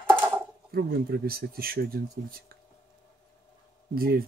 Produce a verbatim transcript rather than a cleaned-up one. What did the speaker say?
Пробуем прописать еще один клотик. Дверь.